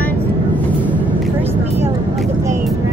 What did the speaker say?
First meal on the plane.